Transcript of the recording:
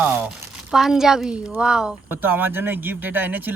Panjabi, wow. ও তো আমার জন্য গিফট এটা এনেছিল।